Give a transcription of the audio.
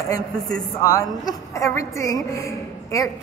Emphasis on everything.